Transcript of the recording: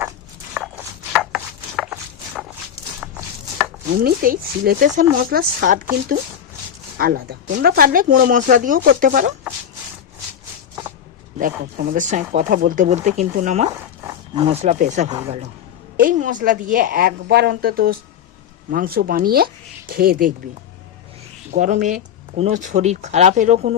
এমনিতেই শিলে পেশার মশলার স্বাদ কিন্তু আলাদা। তোমরা পারলে গুঁড়ো মশলা দিয়েও করতে পারো। দেখো, তোমাদের সঙ্গে কথা বলতে বলতে কিন্তু আমার মশলা পেশা হয়ে গেল। এই মশলা দিয়ে একবার অন্তত মাংস বানিয়ে খেয়ে দেখবে, গরমে কোনো শরীর খারাপেরও কোনো।